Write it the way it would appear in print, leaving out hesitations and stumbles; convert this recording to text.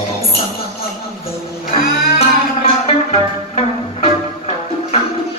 Sang đầu.